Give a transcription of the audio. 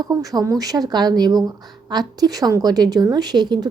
রকম সমস্যার কারণে এবং আর্থিক সংকটের জন্য সে কিন্তু।